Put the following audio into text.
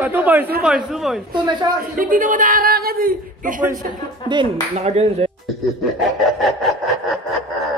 2 points, 2 points, 2 points. Ito na siya. Hindi naman naharangan eh. 2 points. Hindi, nakaganon siya.